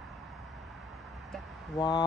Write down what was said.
Вау.